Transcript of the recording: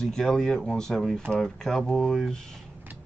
Zeke Elliott, 175 Cowboys.